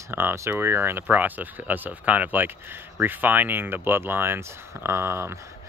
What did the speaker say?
So we are in the process of kind of like refining the bloodlines.